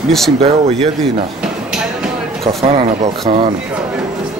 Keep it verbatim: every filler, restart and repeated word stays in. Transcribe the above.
Mislim da je ovo jedina kafana na Balkanu.